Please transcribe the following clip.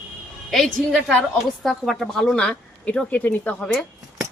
এই ঝিঙ্গাটার অবস্থা খুব একটা ভালো না, এটাও কেটে নিতে হবে।